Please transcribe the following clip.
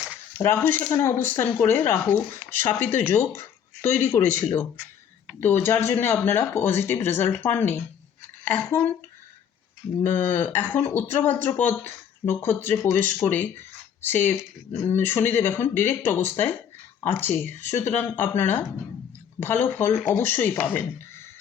রাহু সেখানে অবস্থান করে রাহু শাপিত যোগ তৈরি করেছিল, তো যার জন্য আপনারা পজিটিভ রেজাল্ট পাননি। এখন উত্তরাভাদ্রপদ নক্ষত্রে প্রবেশ করে সে শনিদেব এখন ডিরেক্ট অবস্থায় আছে, সুতরাং আপনারা ভালো ফল অবশ্যই পাবেন।